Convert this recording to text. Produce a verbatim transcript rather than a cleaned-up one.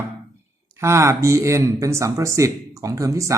ถ้า bn เป็นสัมประสิทธิ์ของเทอมที่